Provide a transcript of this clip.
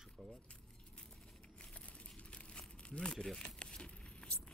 Шоколад. Ну, интересно.